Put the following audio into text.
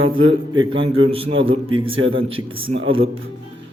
Kağıdı ekran görüntüsünü alıp bilgisayardan çıktısını alıp.